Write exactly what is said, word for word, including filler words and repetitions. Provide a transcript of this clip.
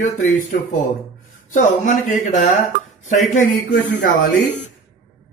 Three is to four. So మనకి ఇక్కడ straight line equation కావాలి.